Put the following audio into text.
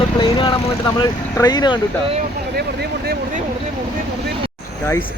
Plain കാണാൻ വന്നിട്ട് നമ്മൾ ട്രെയിൻ കണ്ടുട്ടാ ഗൈസ്.